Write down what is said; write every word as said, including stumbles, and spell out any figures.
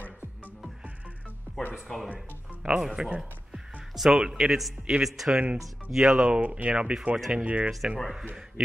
For discoloring as Oh, okay. well. So it is if it's turned yellow, you know, before Yeah. ten years, then Correct. Yeah.